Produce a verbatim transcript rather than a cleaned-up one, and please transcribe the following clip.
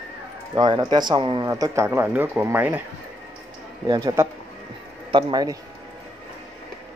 Rồi, nó test xong tất cả các loại nước của máy này. Bây giờ em sẽ tắt tắt máy đi.